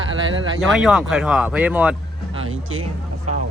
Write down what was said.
อะไรหลายๆ ยังไม่ย่องข่อยถ่อพะยมด อ้าวจริงๆเฝ้า